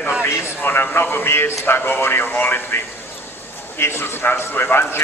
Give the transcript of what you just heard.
Pismo na mnogo mjesta govori o molitvi. Isus nas u Evanđelju.